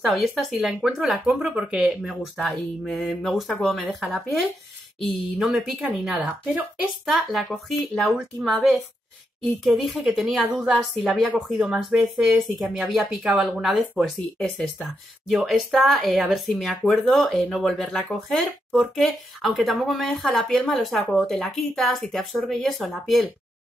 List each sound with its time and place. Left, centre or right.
0.1 s speech: centre
1.5 s speech: centre
1.9 s speech: centre
6.2 s speech: right
6.8 s speech: centre
15.2 s speech: centre